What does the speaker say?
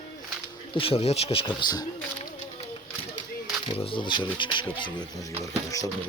Dışarıya çıkış kapısı. Burası da dışarıya çıkış kapısı gördüğünüz gibi arkadaşlar.